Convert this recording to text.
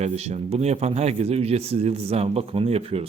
Kardeşlerim, bunu yapan herkese ücretsiz yıldızname bakımını yapıyoruz.